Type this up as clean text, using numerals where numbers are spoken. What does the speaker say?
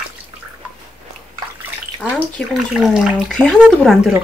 아우, 기분 좋아요. 귀 하나도 물 안 들어가.